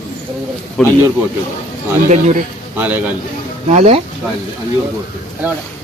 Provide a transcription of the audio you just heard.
500 കൊടുത്തു. എന്തഞ്ഞൂറ്? നാലേകാലിന്. നാല് കാലിന് 500 കൊടുത്തു.